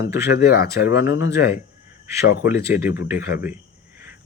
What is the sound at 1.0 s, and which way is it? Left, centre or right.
Speech, centre.